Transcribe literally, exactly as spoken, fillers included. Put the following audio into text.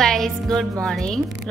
Guys, good morning.